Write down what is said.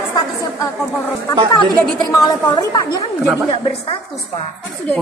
Statusnya Kompol Roni. Tapi kalau tidak diterima oleh Polri, Pak, dia kan menjadi nggak berstatus, Pak.